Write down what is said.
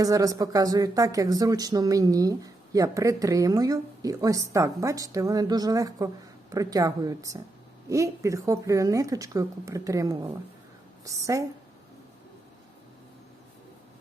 Я зараз показую так, як зручно мені. Я притримую і ось так, бачите, вони дуже легко протягуються. І підхоплюю ниточку, яку притримувала. Все.